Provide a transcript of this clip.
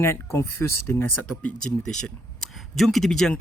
Confused dengan subtopik gene mutation. Jom kita bincang.